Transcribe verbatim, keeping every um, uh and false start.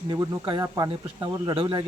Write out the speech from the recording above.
निवडणुका या पाणी प्रश्नावर लढवल्या.